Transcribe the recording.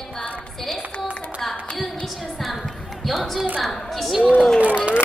はセレッソ大阪 U23、40番岸本。